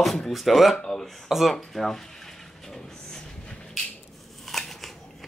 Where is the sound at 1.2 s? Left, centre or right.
Centre.